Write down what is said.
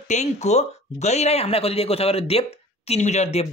ट्याङ्कको गहिराइ हामीलाई कति दिएको छ भने depth 3 metre depth.